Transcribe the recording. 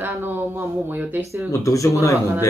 まあ、もう予定してるもうどうしようもないもんで。